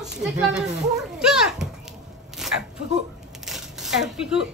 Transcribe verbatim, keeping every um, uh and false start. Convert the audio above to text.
Stick on her forehead.